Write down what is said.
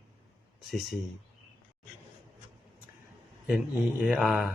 CC NEAR.